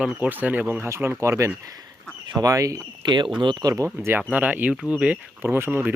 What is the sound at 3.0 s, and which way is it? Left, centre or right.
Speech, right.